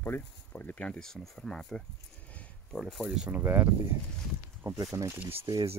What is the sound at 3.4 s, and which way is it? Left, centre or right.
Speech, right.